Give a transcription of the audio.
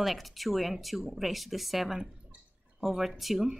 Select 2 and 2 raised to the 7 over 2.